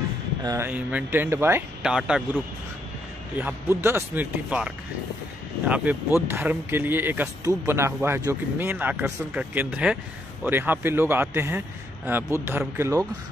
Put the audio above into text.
Maintained by Tata group. तो यहाँ बुद्ध स्मृति park, यहाँ पे बौद्ध धर्म के लिए एक स्तूप बना हुआ है जो कि मेन आकर्षण का केंद्र है। और यहाँ पे लोग आते हैं, बुद्ध धर्म के लोग।